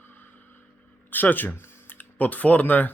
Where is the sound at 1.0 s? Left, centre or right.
Left.